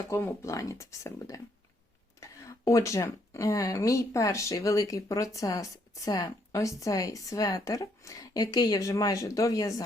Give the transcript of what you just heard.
Такому плані це все буде. Отже, мій перший великий процес — це ось цей светр, який я вже майже дов'язала.